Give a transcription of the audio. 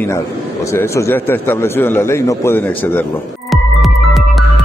O sea, eso ya está establecido en la ley, no pueden excederlo.